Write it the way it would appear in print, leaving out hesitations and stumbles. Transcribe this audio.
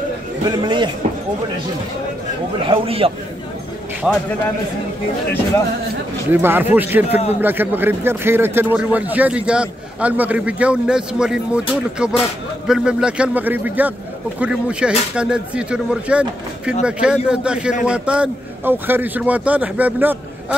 بالمليح وبالعجل وبالحوليه. هذا العام سيدي كاين العجلة. اللي ما عرفوش كاين في المملكة المغربية الخيرة تنوريوها الجالية المغربية والناس مالين المدن الكبرى بالمملكة المغربية، وكل مشاهد قناة زيتون مرجان في المكان داخل الوطن أو خارج الوطن. أحبابنا.